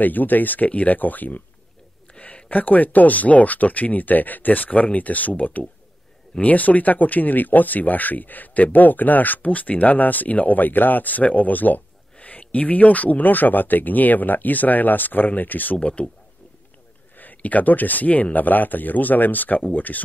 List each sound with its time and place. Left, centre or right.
0.0 s speech: left
2.1 s a sound: left
2.5 s speech: left
15.8 s speech: left
17.2 s speech: left